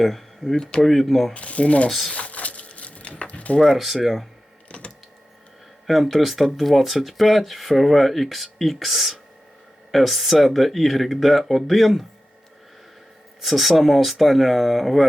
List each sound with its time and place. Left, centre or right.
0.0 s speech: centre
0.5 s speech: centre
0.9 s speech: centre
1.3 s speech: left
2.1 s a sound: left
3.8 s speech: centre
5.9 s speech: centre
13.4 s speech: centre